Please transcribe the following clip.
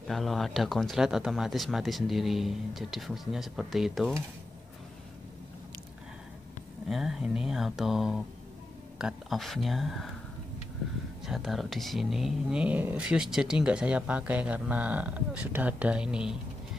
Kalau ada konslet otomatis mati sendiri. Jadi fungsinya seperti itu. Ya, ini auto cut off-nya saya taruh di sini. Ini fuse jadi nggak saya pakai karena sudah ada ini.